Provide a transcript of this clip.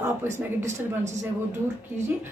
आपस में अगर डिस्टर्बेंसेस है वो दूर कीजिए।